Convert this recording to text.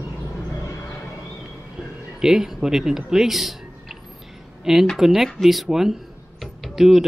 Okay, put it into place and connect this one to the